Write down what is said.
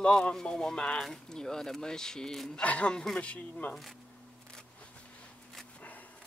Lawnmower man. You are the machine. I am the machine man.